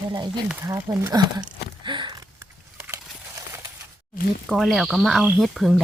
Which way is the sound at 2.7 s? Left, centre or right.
Centre.